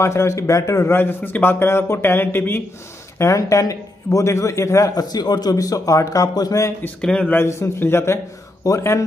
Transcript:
5000 इसकी battery realization की बात करें आपको 1080p and 10 वो देख सकते हो 1080 और 2408 का आपको इसमें स्क्रीन रिलाइजेशन मिल जाता है। और